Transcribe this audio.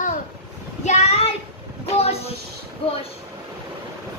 यार गोश गोश।